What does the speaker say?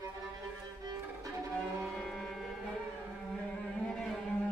(no speech)